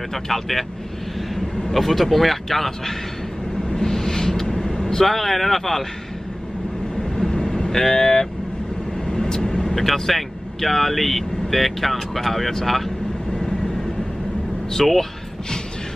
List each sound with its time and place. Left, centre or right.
0.1 s speech: centre
1.7 s speech: centre
3.6 s vehicle: centre
5.0 s speech: centre
7.2 s vehicle: centre
9.8 s speech: centre
14.7 s speech: centre